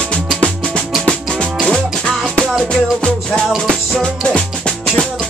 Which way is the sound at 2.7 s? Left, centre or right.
Centre.